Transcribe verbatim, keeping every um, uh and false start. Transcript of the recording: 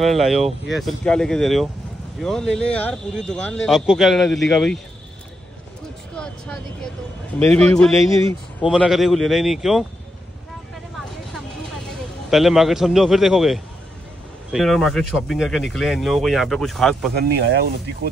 लाए हो, yes. फिर क्या लेके दे रहे हो? जो ले ले यार, पूरी दुकान ले ले। आपको क्या लेना दिल्ली का भाई? कुछ तो अच्छा दिखे तो। मेरी बीवी को ले ही नहीं रही, वो मना कर रही है कोई लेना ही नहीं। क्यों? पहले मार्केट समझूं, पहले देखूं, पहले मार्केट समझो फिर देखोगे। अगर मार्केट शॉपिंग करके निकले, इन लोगों को यहाँ पे कुछ खास पसंद नहीं आया। उन्नति को।